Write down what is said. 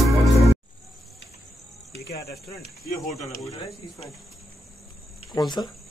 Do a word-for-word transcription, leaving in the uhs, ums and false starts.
ये क्या रेस्टोरेंट? ये होटल है। कौन सा?